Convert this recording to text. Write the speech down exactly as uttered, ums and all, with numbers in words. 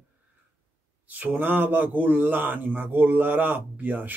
Suonava con l'anima, con la rabbia.